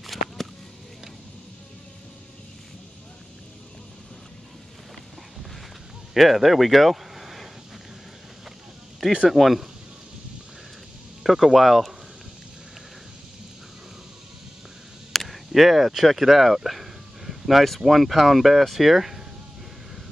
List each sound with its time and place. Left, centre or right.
0.0 s a sound: centre
6.1 s speech: centre
9.3 s speech: centre
11.2 s speech: centre
15.1 s speech: centre